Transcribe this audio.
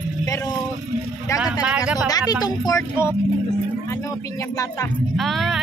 Pero dagat talaga to. Maaga pa, wala Dati itong port of ano, Peña Plata. Ah,